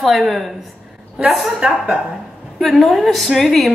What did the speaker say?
Flavors. That's not that bad. But not in a smoothie.